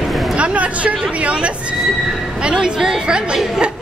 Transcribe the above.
I'm not sure, to be honest. I know he's very friendly.